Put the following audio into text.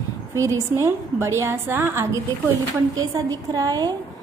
फिर इसमें बढ़िया सा आगे देखो एलिफेंट कैसा दिख रहा है।